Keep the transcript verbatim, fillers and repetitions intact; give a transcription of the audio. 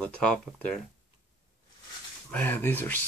The top up there. Man, these are